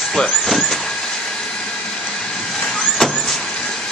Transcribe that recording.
Split.